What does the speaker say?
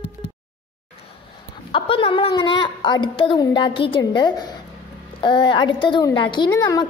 അപ്പോൾ നമ്മളങ്ങനെ അടുത്തത് ഉണ്ടാക്കിയിട്ടുണ്ട്. അടുത്തത് ഉണ്ടാക്കി. ഇനി നമുക്ക്